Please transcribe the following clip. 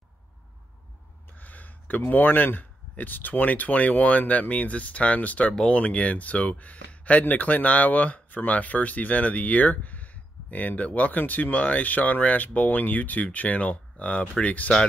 Good morning. It's 2021. That means it's time to start bowling again. So heading to Clinton, Iowa for my first event of the year. And welcome to my Sean Rash Bowling YouTube channel. Pretty excited.